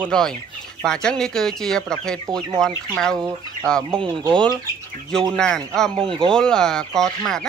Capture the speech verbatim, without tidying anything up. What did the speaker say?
នរយ។ បាទ អញ្ចឹងនេះគឺជាប្រភេទពូជមាន់ខ្មៅម៉ុងហ្គោលយូណាន អម៉ុងហ្គោលកត្មាតណា។